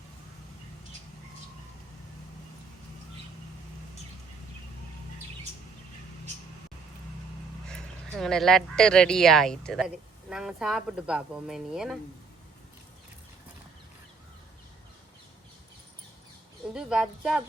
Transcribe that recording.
അങ്ങനെ லட்டு ரெடி ஆயிட்டு. சரி, நாங்கள் சாப்பிட்டு பார்ப்போமே. நீ ஏன்னா இது வச்சா.